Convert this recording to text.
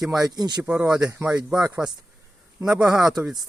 Мають інші породи, мають бакфаст, набагато відстають.